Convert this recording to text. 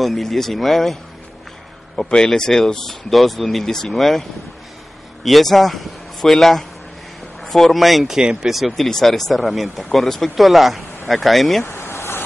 2019 o PLC 2 2019, y esa fue la forma en que empecé a utilizar esta herramienta. Con respecto a la academia,